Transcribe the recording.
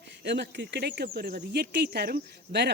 எமக்கு கிடைக்கப்பெறுவது இயற்கை தரும் வரம்.